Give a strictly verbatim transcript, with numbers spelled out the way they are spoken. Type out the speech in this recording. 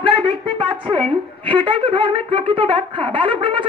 আপনারা দেখতে পাচ্ছেন, সেটাই কি ধর্মের প্রকৃত ব্যাখ্যা? বালক ব্রহ্মচারী।